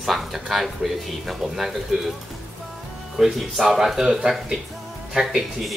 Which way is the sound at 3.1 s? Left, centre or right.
Centre.